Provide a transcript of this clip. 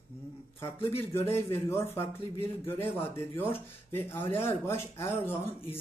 Farklı bir görev veriyor, farklı bir görev addediyor ve Ali Erbaş Erdoğan'ın